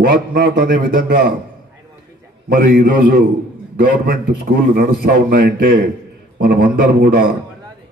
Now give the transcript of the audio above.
What not అనే విధంగా మరి ఈరోజు గవర్నమెంట్ స్కూళ్ళు నడుస్తూ ఉన్నాయంటే మనం అందరం కూడా.